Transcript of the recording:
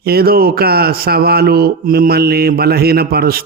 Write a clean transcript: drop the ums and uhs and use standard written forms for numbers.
ఏదో ఒక సవాలు మిమ్మల్ని బలహీనపరుస్తుంది.